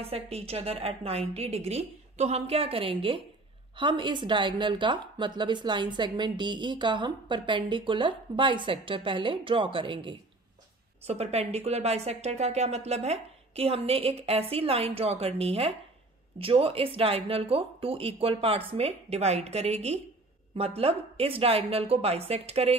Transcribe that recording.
Bisect each other at 90 degree, तो हम क्या करेंगे, हम इस डायगोनल का मतलब इस line segment DE का हम परपेंडिकुलर बाइसेक्टर पहले ड्रॉ करेंगे। सो परपेंडिकुलर बाइसेक्टर का क्या मतलब है कि हमने एक ऐसी लाइन ड्रॉ करनी है जो इस डायगोनल को two equal parts में डिवाइड करेगी, मतलब इस डायगोनल को बाइसेक्ट करेगी।